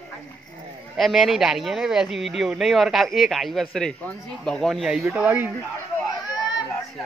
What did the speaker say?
ए मैं नहीं डाली है ना वैसी वीडियो नहीं, और का एक आई बस रे। कौन सी? भगवान ही आई बेटा बाकी।